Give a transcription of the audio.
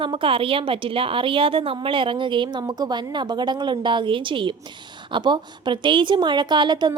നമുക്കറിയാൻ പറ്റില്ല. അറിയാതെ നമ്മൾ ഇറങ്ങുകയും നമുക്ക് വൻ അപകടങ്ങൾ ഉണ്ടാകുകയും ചെയ്യും. അപ്പോൾ പ്രത്യേകിച്ച് മഴക്കാലത്തെന്ന്.